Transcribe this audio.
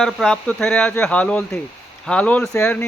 પ્રાપ્ત થઈ રહ્યા છે હાલોલથી. હાલોલ શહેરની.